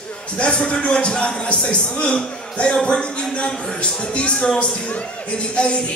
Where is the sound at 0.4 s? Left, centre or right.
Left.